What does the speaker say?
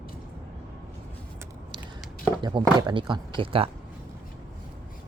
เดี๋ยวผมเก็บอันนี้ก่อนเกะกะ